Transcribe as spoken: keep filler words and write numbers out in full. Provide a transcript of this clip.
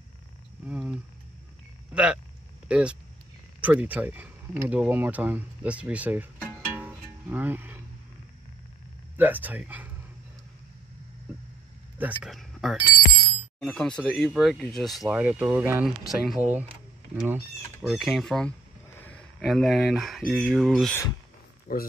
Um, that is pretty tight. I'm gonna do it one more time just to be safe. All right, that's tight. That's good. All right. When it comes to the e-brake, you just slide it through again, same hole, you know, where it came from. And then you use, where's